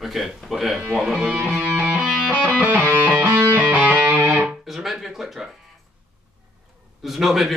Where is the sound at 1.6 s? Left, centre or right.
Right.